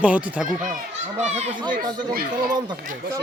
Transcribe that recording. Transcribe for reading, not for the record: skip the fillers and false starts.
অব্যাহত থাকুক। আমরা আশা করছি যে এই কার্যক্রম চলমান থাকবে।